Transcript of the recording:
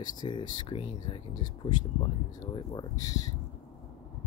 To the screen so I can just push the button so it works.